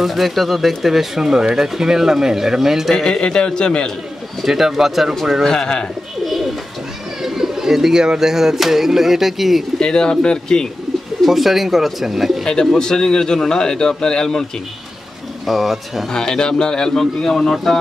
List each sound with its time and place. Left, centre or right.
0.0 s speech: centre
3.3 s a man's voice: left
4.4 s speech: centre
5.4 s a man's voice: centre
6.2 s bird: centre
7.2 s speech: centre
9.8 s a man's voice: left
11.2 s speech: centre
12.4 s a man's voice: left
15.4 s speech: centre
16.1 s a man's voice: left